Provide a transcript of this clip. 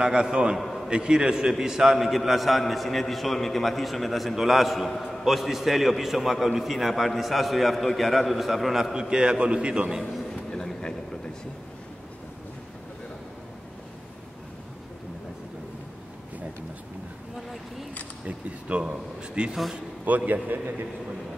Αγαθών, εχείρες σου επί σάρμε και πλασάρμε, συνέτησόν με και μαθήσω με τας εντολάς σου. Ως τις θέλει ο πίσω μου ακολουθεί να επαρνησάσω εαυτό και αράτω το σταυρόν αυτού και ακολουθήτω με. Έλα Μιχαήλ πρώτα εσύ. Και μετά εσύ το και να ετοιμαστούμε. Μόνο εκεί. Εκεί στο στήθος, πόδια, χέρια και πίσω.